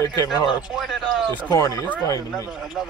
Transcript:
Kevin Hart is corny. It's funny to me.